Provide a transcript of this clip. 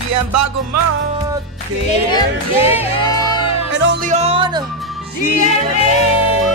PM bago mag KMJS! And only on GMA!